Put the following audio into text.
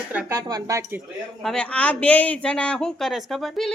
કાઢવાનું બાકી છે. હવે આ બે જણા શું કરે છે ખબર?